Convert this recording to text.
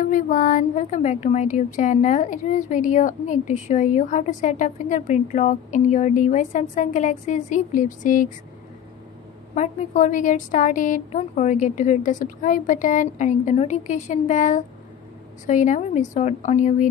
Everyone, welcome back to my YouTube channel. In today's video, I'm going to show you how to set up fingerprint lock in your device Samsung Galaxy Z Flip 6. But before we get started, don't forget to hit the subscribe button and ring the notification bell so you never miss out on your